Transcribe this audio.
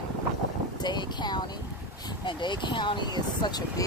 Dade County. And Dade County is such a big